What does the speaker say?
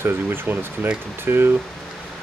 Tells you which one it's connected to.